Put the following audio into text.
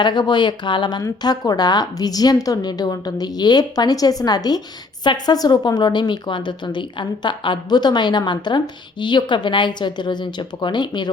జరగబోయే కాలమంతా కూడా విజయంతో నిండి ఉంటుంది. ఏ పని చేసినా అది సక్సెస్ రూపంలోనే మీకు అందుతుంది. అంత అద్భుతమైన మంత్రం ఈ యొక్క వినాయక చవితి రోజున చెప్పుకొని మీరు.